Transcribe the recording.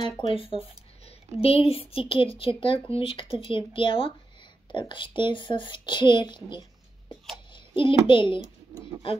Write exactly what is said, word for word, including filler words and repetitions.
Ако е с бели стикерчета, ако мишката ви е бяла, так ще е с черни. Или бели.